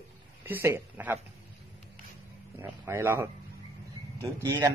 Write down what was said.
พิเศษนะครับ หอยเรา จูจีกัน